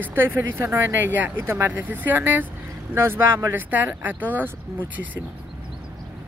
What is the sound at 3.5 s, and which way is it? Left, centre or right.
Speech, right.